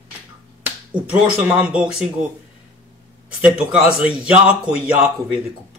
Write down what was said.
U prošlom unboxingu ste pokazali jako, jako veliku.